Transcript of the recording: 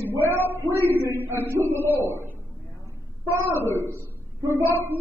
Well pleasing unto the Lord. Fathers, provoke